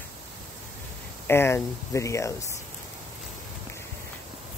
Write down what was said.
and videos.